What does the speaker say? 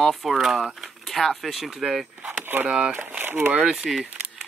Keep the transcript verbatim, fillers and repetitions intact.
All for uh, catfishing today, but uh, ooh, I already see.